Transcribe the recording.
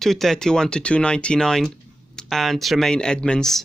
231 to 299, and Tremaine Edmunds.